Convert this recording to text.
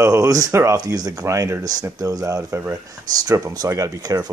Those, or I'll have to use the grinder to snip those out if I ever strip them. So I got to be careful.